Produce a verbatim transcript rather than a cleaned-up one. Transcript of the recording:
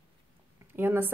Я на